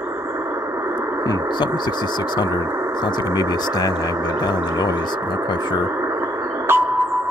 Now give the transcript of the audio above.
Something 6600. Sounds like it may be a Stanag, but down on the noise, I'm not quite sure.